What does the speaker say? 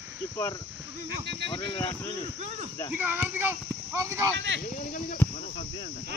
किपर अरूले राख्नु नि। म त सक्दिनँ नि त।